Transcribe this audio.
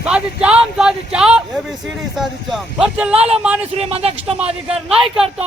సాధించాం, సాధించాం. ABCD సాధించాం. వర్ధిల్లాలి మాన్యశ్రీ మందకృష్ణ మాదిగ గారి నాయకత్వం.